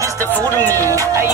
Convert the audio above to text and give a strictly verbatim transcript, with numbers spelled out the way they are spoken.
Just a fool to me. I